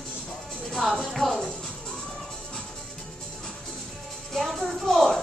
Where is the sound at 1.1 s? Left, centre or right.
Centre.